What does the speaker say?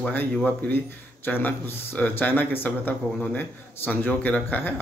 हुआ है। युवा पीढ़ी चाइना के सभ्यता को उन्होंने संजो के रखा है।